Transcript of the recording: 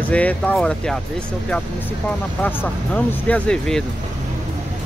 É da hora teatro. Esse é o Teatro Municipal na Praça Ramos de Azevedo.